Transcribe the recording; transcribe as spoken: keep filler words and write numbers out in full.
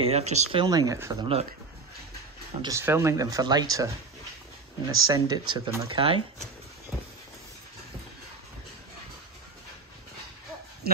I'm just filming it for them, look. I'm just filming them for later. I'm gonna send it to them, okay?